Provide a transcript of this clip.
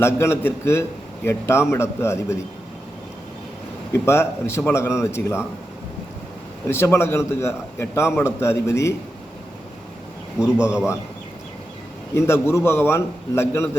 லக்னத்திற்கு 8ஆம் இடத்து அதிபதி. இப்போ ரிஷப லக்னம் வச்சுக்கலாம். ரிஷப லக்னத்துக்கு 8ஆம் இடத்து அதிபதி குரு பகவான். இந்த குரு பகவான் லக்னத்திற்கு